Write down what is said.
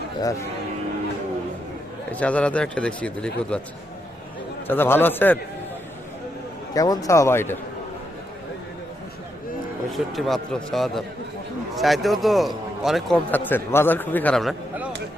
আর এই চাচারা তো একটা দেখছি কিন্তু নিখুঁত বাচ্চা। চাচা ভালো আছেন? কেমন চাওয়া ভাই এটা? 65 মাত্র চাওয়া দাম। চাইতেও তো অনেক কম চাচ্ছেন, বাজার খুবই খারাপ না?